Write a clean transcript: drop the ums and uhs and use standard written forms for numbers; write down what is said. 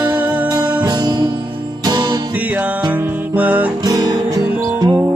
Puti ang pagtumo.